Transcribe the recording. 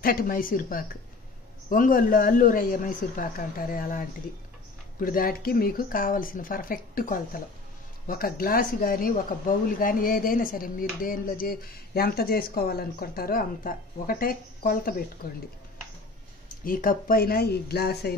మెత్తటి మైసూర్ పాక్, ఒంగోలులో అల్లూరయ్య మైసూర్ పాక్ అంటారే అలాంటిది. ఇప్పుడు దానికి మీకు కావలసిన పర్ఫెక్ట్ కొలతలు, ఒక గ్లాసు కానీ ఒక బౌల్ కానీ ఏదైనా సరే మీరు దేనిలో ఎంత చేసుకోవాలనుకుంటారో అంత ఒకటే కొలత పెట్టుకోండి. ఈ కప్పు అయినా ఈ గ్లాస్ అయినా.